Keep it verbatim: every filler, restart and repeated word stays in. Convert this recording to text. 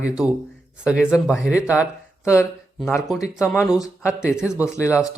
येतो. सगळेजण बाहेर येतात तर नार्कोटिकचा माणूस हा तेथेच बसलेला असतो.